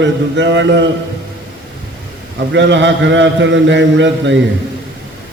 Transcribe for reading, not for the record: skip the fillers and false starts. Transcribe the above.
दुर्दैवानं आपल्याला हा खऱ्या अर्थानं न्याय मिळत नाही आहे.